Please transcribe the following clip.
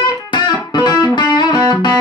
(no speech)